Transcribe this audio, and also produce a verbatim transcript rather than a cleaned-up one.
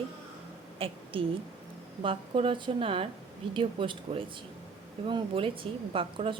একটি বাক্য রচনার ভিডিও পোস্ট করেছি এবং বলেছি বাক্য রচনা।